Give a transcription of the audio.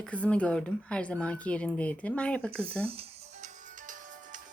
Kızımı gördüm. Her zamanki yerindeydi. Merhaba kızım.